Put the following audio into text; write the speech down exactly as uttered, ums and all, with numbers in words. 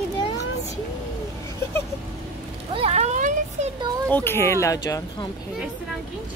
I want to see those. Okay, Էլա ջան, համբերի։ Էս սրանք ինչ։